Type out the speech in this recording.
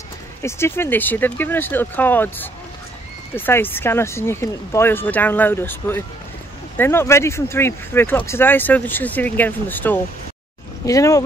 It's different this year. They've given us little cards that say scan us and you can buy us or download us, but they're not ready from 3 o'clock today, so they're just going to see if we can get them from the store. You don't know what